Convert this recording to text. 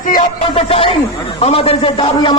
বলতে চাই, আমাদের যে দাবি।